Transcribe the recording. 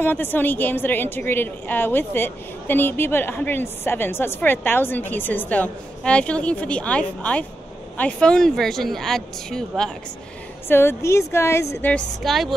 Want the Sony games that are integrated with it, then you'd be about 107. So that's for 1,000 pieces though. If you're looking for the iPhone version, add $2. So these guys, they're Skyblue.